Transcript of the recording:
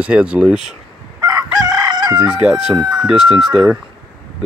His head's loose because he's got some distance there.